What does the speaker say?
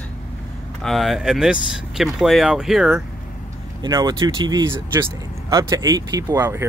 And this can play out here, you know, with two TVs, just up to 8 people out here.